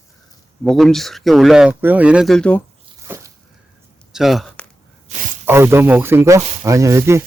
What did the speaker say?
먹음직스럽게 올라왔고요. 얘네들도 자, 아우 너무 억센가? 아니야, 여기.